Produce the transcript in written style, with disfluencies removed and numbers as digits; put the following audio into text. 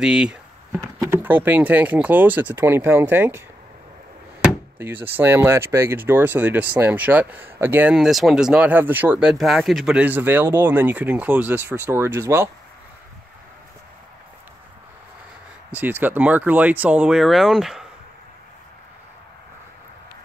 The propane tank enclosed. It's a 20-pound tank. They use a slam latch baggage door, so they just slam shut. Again, this one does not have the short bed package, but it is available, and then you could enclose this for storage as well. You see it's got the marker lights all the way around.